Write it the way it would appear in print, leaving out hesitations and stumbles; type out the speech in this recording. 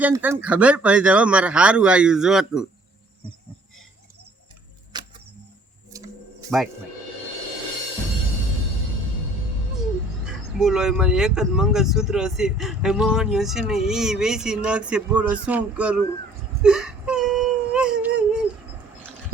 તને ખબર પડી જાય, મારે સારું આવ્યું જો તું. Bye bye. બોલો, એ મારે એક જ મંગળસૂત્ર છે, એ મોહણીયો છે ને એ વેચી નાખશે. બોલો, શું કરું?